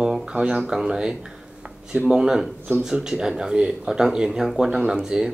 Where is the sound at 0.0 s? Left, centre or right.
Centre.